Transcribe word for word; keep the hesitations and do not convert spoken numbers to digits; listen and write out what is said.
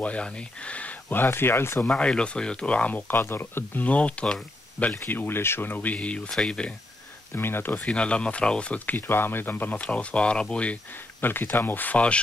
يعني وها في علثو معي لثيوت وعمو قادر دنوطر بلكي أولي شونو به يثيبه دمينة أثينا لنطراوثو كيتو عاميدا بنطراوثو عربوي بلكي تامو فاش.